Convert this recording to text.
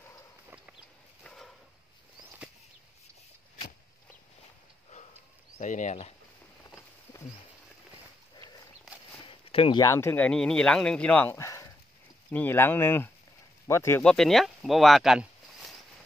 ใส่เนี่ยล่ะ ถึงยามถึงไอ้นี่ นี่หลังหนึ่งพี่น้อง นี่หลังหนึ่ง บ่ถืกบ่เป็นหยัง บ่ว่ากัน